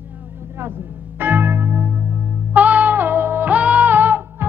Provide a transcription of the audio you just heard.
Od razu.